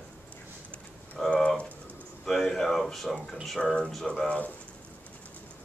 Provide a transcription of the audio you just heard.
They have some concerns about